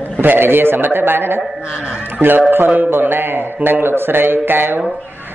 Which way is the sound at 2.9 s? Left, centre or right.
Right.